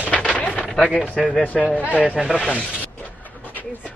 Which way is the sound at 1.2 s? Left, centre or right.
Left.